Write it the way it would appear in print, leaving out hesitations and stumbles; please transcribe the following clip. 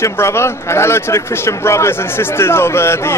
Brother, and hello to the Christian brothers and sisters of the